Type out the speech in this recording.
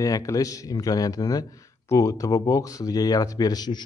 Qilish imkoniyatini bu TV Box sizga yaratib berish uchun.